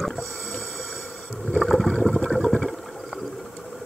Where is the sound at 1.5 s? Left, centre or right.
Centre.